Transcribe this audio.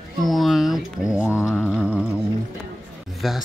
The